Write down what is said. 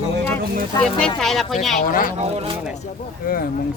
เก็บใส่ใส่ละพ่อใหญ่ เออมอง